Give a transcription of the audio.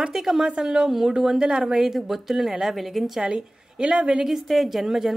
కార్తీక మాసంలో 365 ఒత్తులను ఎలా వెలిగించాలి, ఇలా వెలిగిస్తే జన్మ.